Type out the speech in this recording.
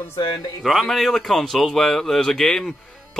Concerned. There aren't many other consoles where there's a game